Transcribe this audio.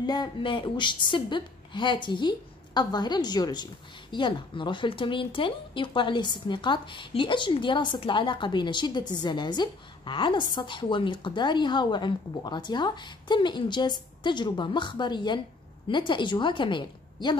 ولا ما وش تسبب هذه الظاهرة الجيولوجية. يلا نروح للتمرين الثاني، يقع عليه 6 نقاط. لأجل دراسة العلاقة بين شدة الزلازل على السطح ومقدارها وعمق بؤرتها تم إنجاز تجربة مخبريا نتائجها كما يلي. يلا.